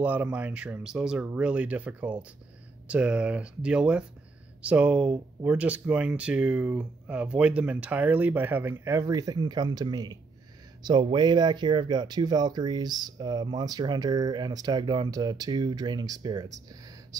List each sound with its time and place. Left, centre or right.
0.0 s speech: centre